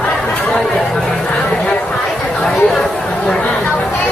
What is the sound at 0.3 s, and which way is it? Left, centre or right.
Chatter, centre.